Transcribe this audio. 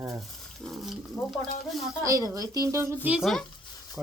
এই দেখো, এই তিনটে ওষুধ দিয়েছে।